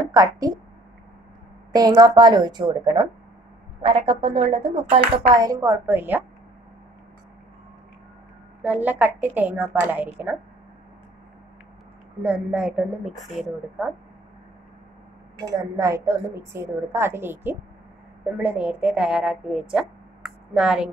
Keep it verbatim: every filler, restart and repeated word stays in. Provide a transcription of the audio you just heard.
കട്ടി തേങ്ങാപ്പാൽ ഒഴിച്ചു കൊടുക്കണം. അരക്കപ്പെന്നുള്ളത് മുക്കാൽ കപ്പായാലും കുഴപ്പമില്ല. നല്ല കട്ടി തേങ്ങാപ്പാലായിരിക്കണം. നന്നായിട്ടൊന്ന് മിക്സ് ചെയ്ത് കൊടുക്കാം. ഇത് നന്നായിട്ട് ഒന്ന് മിക്സ് ചെയ്ത് കൊടുക്കുക. അതിലേക്ക് നമ്മൾ നേരത്തെ തയ്യാറാക്കി വെച്ച നാരങ്ങ.